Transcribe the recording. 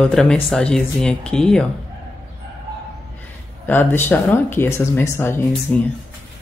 Outra mensagenzinha aqui, ó. Já deixaram aqui essas mensagenzinhas.